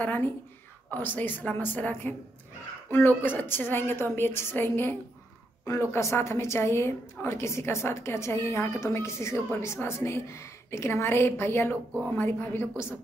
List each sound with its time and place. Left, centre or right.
0.0 s a woman's voice: left
5.7 s a woman's voice: left